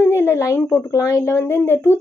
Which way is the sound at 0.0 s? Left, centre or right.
Left.